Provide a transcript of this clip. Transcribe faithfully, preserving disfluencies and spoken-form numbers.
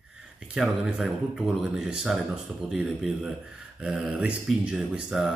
È chiaro che noi faremo tutto quello che è necessario nel nostro potere per eh, respingere questa.